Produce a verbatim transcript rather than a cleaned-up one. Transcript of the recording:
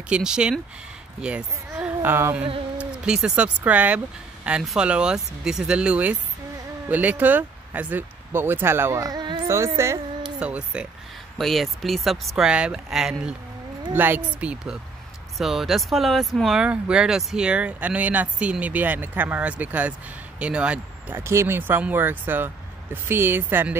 Kinshin. Yes. Um, please subscribe and follow us. This is the Lewis. We're little, as the, but we Talawa. So we say, so we say. But yes, please subscribe and likes people. So just follow us more. We're just here. I know you're not seeing me behind the cameras because, you know, I, I came in from work, so the face and the